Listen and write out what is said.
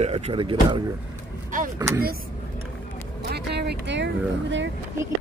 I try to get out of here. This black guy right there, over there, he can.